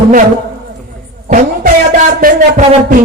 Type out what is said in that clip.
ఉన్నారు. కొంత యథార్థంగా ప్రవర్తించారు.